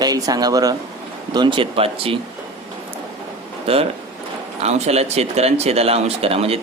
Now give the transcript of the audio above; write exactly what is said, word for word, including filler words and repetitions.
काय येईल सांगा बरं दोन छेद पाचची? तर अंशाला छेद करा आणि छेदाला अंश करा, म्हणजे.